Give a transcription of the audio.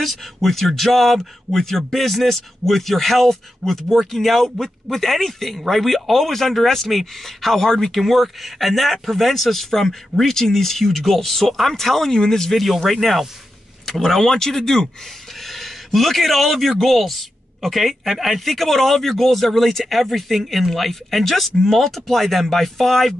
With your job, with your business, with your health, with working out, with anything, right? We always underestimate how hard we can work, and that prevents us from reaching these huge goals. So I'm telling you in this video right now, what I want you to do, look at all of your goals, okay? And think about all of your goals that relate to everything in life, and just multiply them by 5,